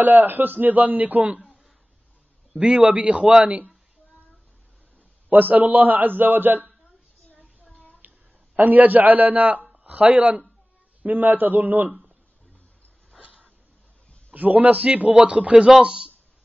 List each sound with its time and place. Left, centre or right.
0.0 s a man's voice: right
2.6 s a man's voice: right
5.3 s a man's voice: right
7.7 s a sound: left
8.5 s a man's voice: right
14.3 s a man's voice: right
15.8 s a man's voice: centre